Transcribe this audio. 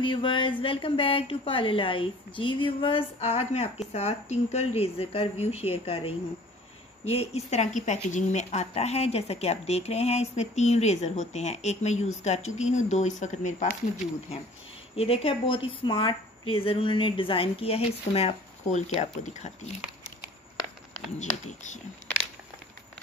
Viewers, welcome back to Parlour Life. Ji viewers, आज मैं आपके साथ टिंकल रेज़र का रिव्यू शेयर कर रही हूँ। ये इस तरह की पैकेजिंग में आता है, जैसा कि आप देख रहे हैं। इसमें 3 रेज़र होते हैं, एक मैं यूज़ कर चुकी हूँ, 2 इस वक्त मेरे पास मौजूद हैं। ये देखें, बहुत ही स्मार्ट रेज़र उन्होंने डिज़ाइन किया है। इसको मैं आप खोल के आपको दिखाती हूँ। ये देखिए।